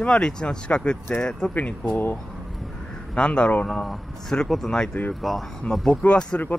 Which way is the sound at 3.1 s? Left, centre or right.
Left.